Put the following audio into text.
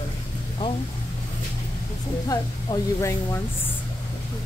Oh, sometimes. Oh, you rang once?